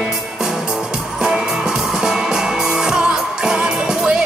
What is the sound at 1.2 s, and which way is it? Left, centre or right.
Music, centre.